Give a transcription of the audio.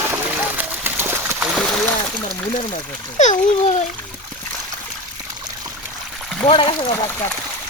তোমার মূলের মাছ আছে। বড় গেছে ব্ল্যাক কাপ।